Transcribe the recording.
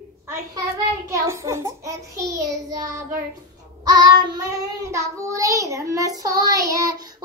I have a girlfriend and he is a bird. A moon double in a Messiah.